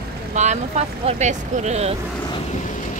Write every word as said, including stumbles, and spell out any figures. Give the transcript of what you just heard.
Vai, mă fac să vorbesc urât.